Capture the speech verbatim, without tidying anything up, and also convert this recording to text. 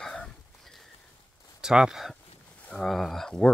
Top uh, work.